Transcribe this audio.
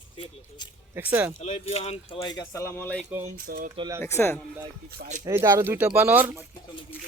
দেখছেন? Hello everyone, সবাইকে আসসালামু আলাইকুম। তো চলে দেখছেন? আসলাম আমরা একটি পার্কে। এই যে আরো দুইটা বানর। আমার পিছনে কিন্তু।